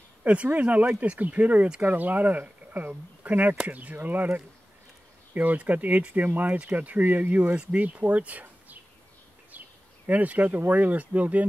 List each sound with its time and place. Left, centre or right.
0.2 s speech: right
10.0 s speech: right